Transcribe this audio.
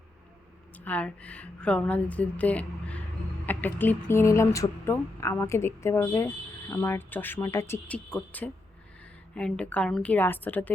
আর রওনা দিতে দিতে একটা ক্লিপ নিয়ে নিলাম ছোট্ট, আমাকে দেখতে পাবে আমার চশমাটা চিকচিক করছে। অ্যান্ড কারণ কি রাস্তাটাতে।